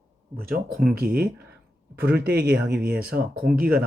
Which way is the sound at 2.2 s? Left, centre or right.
Right.